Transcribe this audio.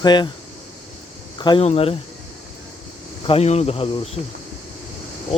Kaya kanyonları, kanyonu daha doğrusu.